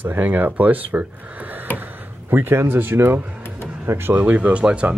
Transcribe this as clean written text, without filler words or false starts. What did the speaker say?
The hangout place for weekends, as you know. Actually, I leave those lights on.